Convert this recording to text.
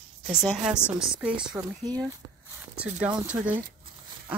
Because I have some space from here to down to the